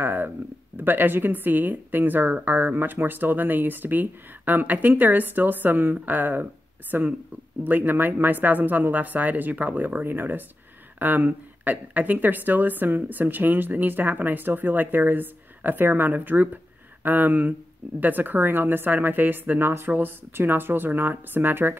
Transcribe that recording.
But as you can see, things are much more still than they used to be. I think there is still some latent, my spasms on the left side, as you probably have already noticed. I think there still is some change that needs to happen. I still feel like there is a fair amount of droop that's occurring on this side of my face. The nostrils, two nostrils are not symmetric.